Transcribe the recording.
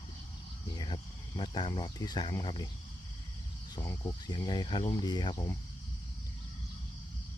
นี่ครับ มาตามรอบที่ 3 ครับนี่ สองกกเสียงใหญ่คารมดีครับผม